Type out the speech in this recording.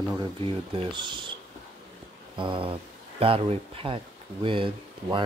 Gonna review this battery pack with